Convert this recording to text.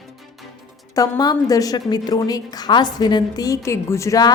તમામ દર્શક મિત્રોને ખાસ વિનંતી કે ગુજરાત.